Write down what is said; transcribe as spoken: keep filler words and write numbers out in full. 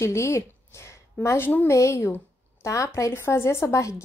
Chantilly mais no meio, tá? Pra ele fazer essa barriguinha.